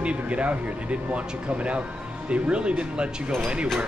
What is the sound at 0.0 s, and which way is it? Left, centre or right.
Speech, right.